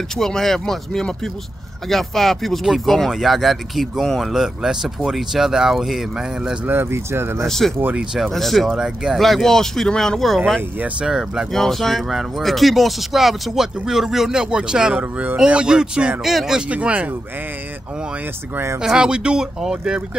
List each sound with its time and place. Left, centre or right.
0.1 s speech: centre
6.6 s speech: right
6.9 s speech: right
7.4 s speech: centre
8.7 s speech: centre
9.2 s speech: centre
11.0 s speech: centre
11.5 s speech: centre
15.0 s speech: right
15.3 s speech: centre
16.6 s speech: right
18.8 s speech: centre